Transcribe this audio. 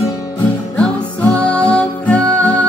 Não sofra.